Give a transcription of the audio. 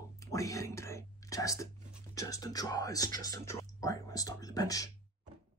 What are you hitting today? Chest. Chest and tries, chest and tries. All right, we're gonna start with the bench.